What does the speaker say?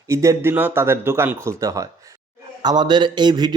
ঈদের দিনও তাদের দোকান খুলতে হয়। আমাদের এই ভিডিও।